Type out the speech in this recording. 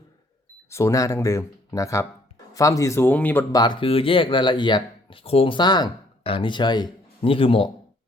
โซน่าดั้งเดิมนะครับ ความถี่สูงมีบทบาทคือแยกรายละเอียดโครงสร้างนี่ใช่ นี่คือเหมาะ